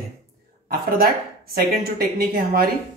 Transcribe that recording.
After that second जो technique है हमारी।